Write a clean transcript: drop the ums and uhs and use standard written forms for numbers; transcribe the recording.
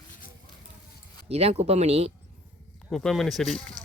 இதான் குப்பைமணி. குப்பைமணி செடி.